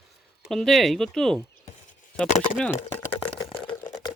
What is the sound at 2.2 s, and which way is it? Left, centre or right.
Chopping, centre.